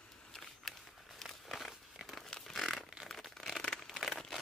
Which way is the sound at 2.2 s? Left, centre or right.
Centre.